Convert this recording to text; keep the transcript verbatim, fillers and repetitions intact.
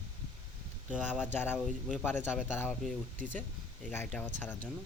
তো আবার যারা ওই ওই পারে যাবে তারা আবার উঠতেছে এই গাড়িটা আবার ছাড়ার জন্য।